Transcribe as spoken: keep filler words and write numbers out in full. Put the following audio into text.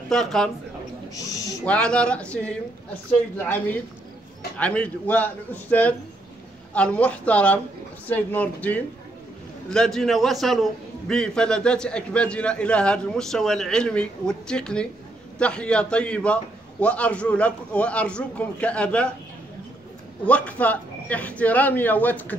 الطاقم وعلى رأسهم السيد العميد عميد والأستاذ المحترم السيد نور الدين، الذين وصلوا بفلذات أكبادنا إلى هذا المستوى العلمي والتقني. تحية طيبة، وأرجو لكم وأرجوكم كآباء وقفة احترامية وتقديرية.